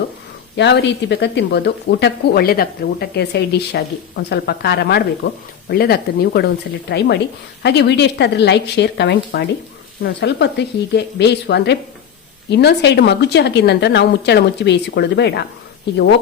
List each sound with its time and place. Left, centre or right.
0.5 s a woman's voice: left